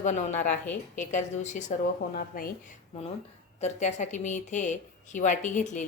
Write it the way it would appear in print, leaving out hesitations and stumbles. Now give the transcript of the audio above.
बनवणार आहे, एकाच दिवशी सर्व होणार नाही म्हणून. तर त्यासाठी मी इथे ही वाटी घेतलेली.